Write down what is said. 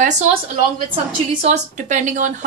Sauce along with some chili sauce, depending on how.